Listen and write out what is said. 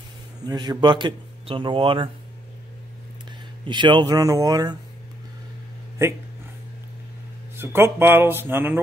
There's your bucket. It's underwater. Your shelves are underwater. Hey, some Coke bottles, not underwater.